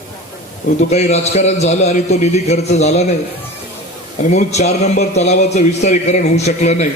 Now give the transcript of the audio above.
परंतु काही राजकारण झालं आणि तो निधी खर्च झाला नाही आणि म्हणून 4 नंबर तलावाचं विस्तारीकरण होऊ शकलं नाही.